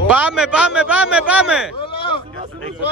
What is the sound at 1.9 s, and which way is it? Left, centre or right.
Speech, centre.